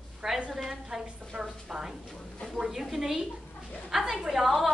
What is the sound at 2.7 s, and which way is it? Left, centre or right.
A woman's voice, centre.